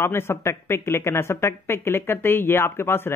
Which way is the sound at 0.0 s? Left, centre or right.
Left.